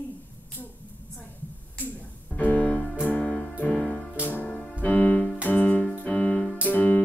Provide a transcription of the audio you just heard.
1, 2, 3, 4.